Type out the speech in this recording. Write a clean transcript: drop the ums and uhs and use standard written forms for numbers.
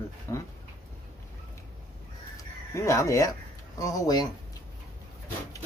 Ừ. Miếng nào cũng vậy á, nó không quen.